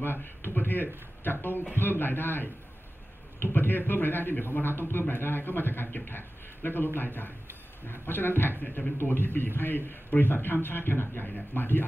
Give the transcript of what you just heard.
ว่าทุกประเทศจะต้องเพิ่มรายได้ ทุกประเทศเพิ่มรายได้ที่หมายความว่ารัฐต้องเพิ่มรายได้ก็มาจากการเก็บ tax แล้วก็ลดรายจ่ายนะฮะเพราะฉะนั้น tax เนี่ยจะเป็นตัวที่บีบให้บริษัทข้ามชาติขนาดใหญ่เนี่ยมาที่